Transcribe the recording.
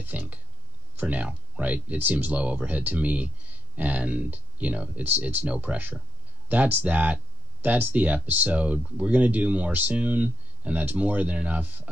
Think, for now, right? It seems low overhead to me, and, you know, it's no pressure. That's that. That's the episode. We're going to do more soon, and that's more than enough.